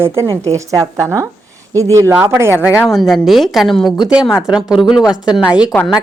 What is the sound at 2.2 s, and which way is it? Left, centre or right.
Speech, right.